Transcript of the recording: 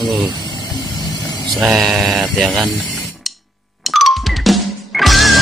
Sret ya kan.